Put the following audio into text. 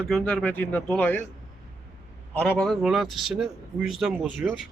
Göndermediğinden dolayı arabanın rolantisini bu yüzden bozuyor.